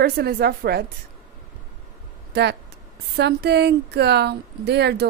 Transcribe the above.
Person is afraid that something they are doing.